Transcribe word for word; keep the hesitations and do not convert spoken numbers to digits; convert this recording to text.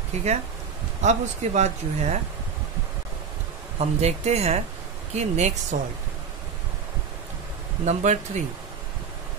ठीक है। अब उसके बाद जो है हम देखते हैं कि next salt number three.